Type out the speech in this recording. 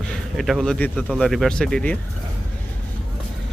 এটা হলো দ্বিতীয়তলা river side area.